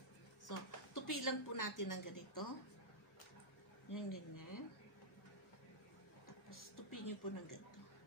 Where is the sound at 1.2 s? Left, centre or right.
Left.